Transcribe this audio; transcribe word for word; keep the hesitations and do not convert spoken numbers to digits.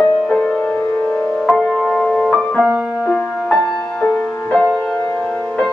(no speech)